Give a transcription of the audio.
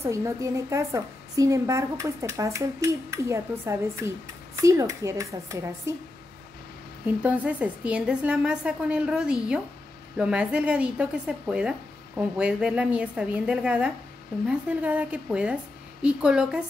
Y no tiene caso. Sin embargo, pues te paso el tip y ya tú sabes si lo quieres hacer así. Entonces extiendes la masa con el rodillo, lo más delgadito que se pueda. Como puedes ver, la mía está bien delgada, lo más delgada que puedas, y colocas.